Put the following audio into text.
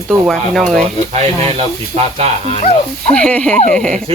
ตู้ว่าพี่น้องเอ้ย ใครแน่เราสิพากล้าหารเนาะ.